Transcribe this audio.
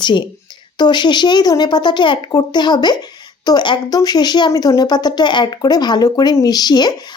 তো শেষেই ধনেপাতাটা অ্যাড করতে হবে। তো একদম শেষে আমি ধনেপাতাটা অ্যাড করে ভালো করে মিশিয়ে।